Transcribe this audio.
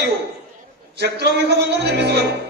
ಚಕ್ರವ್ಯೂಹವನ್ನು ನಿರ್ಮಿಸುವರು.